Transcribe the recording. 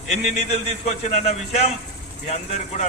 ఎన్ని నిధులు తీసుకొచ్చినన్న విషయం మీ అందరికి కూడా.